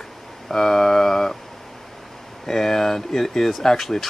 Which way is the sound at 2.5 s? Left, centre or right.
Centre.